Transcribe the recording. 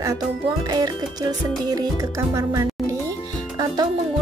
atau buang air kecil sendiri ke kamar mandi atau